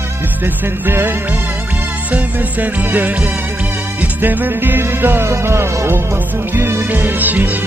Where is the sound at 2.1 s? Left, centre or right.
Right.